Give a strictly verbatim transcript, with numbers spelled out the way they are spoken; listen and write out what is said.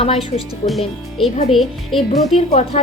জামাই ষষ্ঠী করলেন। এইভাবে এই ব্রতের কথা।